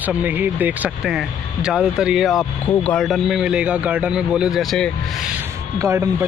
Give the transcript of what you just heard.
सब में ही देख सकते हैं। ज़्यादातर ये आपको गार्डन में मिलेगा। गार्डन में बोले जैसे गार्डन।